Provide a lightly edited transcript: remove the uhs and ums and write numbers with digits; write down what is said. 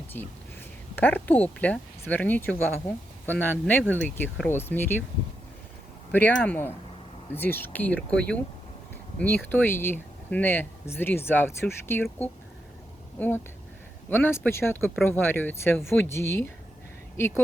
Картопля, зверніть увагу, вона невеликих розмірів, прямо зі шкіркою, ніхто її не зрізав, цю шкірку. От. Вона спочатку проварюється в воді, і